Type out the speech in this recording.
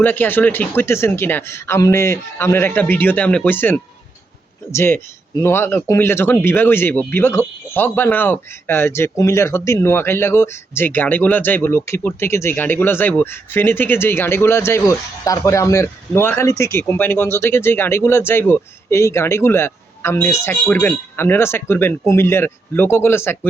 কি আসলে ঠিক করতেছেন কিনা? আপনার একটা ভিডিওতে আপনি কইছেন যে কুমিল্লা যখন বিভাগ হয়ে যাইব, বিভাগ হোক বা না হোক, যে কুমিল্লার হদ্দিন নোয়াখালী লাগো যে গাড়িগুলা যাইব, লক্ষ্মীপুর থেকে যে গাড়িগুলা যাইব, ফেনী থেকে যে গাড়িগুলা যাইব, তারপরে আপনার নোয়াখালী থেকে কোম্পানিগঞ্জ থেকে যে গাড়িগুলা যাইব, এই গাড়িগুলা আপনি চেক করবেন, আপনারা চেক করবেন, কুমিল্লার লোকগুলো চেক।